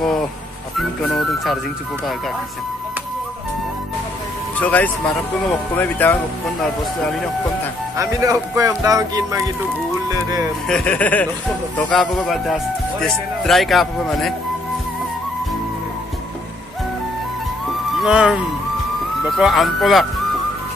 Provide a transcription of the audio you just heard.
Apin kono dung charging supo ka kisa. So guys, marap ko okkomé bitang, okkon na bostu aminé okkom tang. Aminé okko émdang kinma kintu gul dé. Doka poko ba just try ka poko mane. Doko anpola.